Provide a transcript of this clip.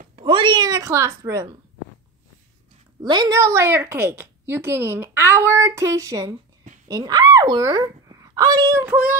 Put it in the classroom. Linda Layercake, you get an hour rotation. An hour? I don't even put